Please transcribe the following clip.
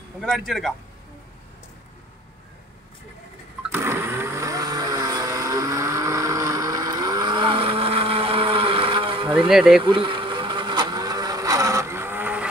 നമുക്കത് അടിച്ചെടുക്കാം. അതിന്റെ ഇടയിൽ കൂടി.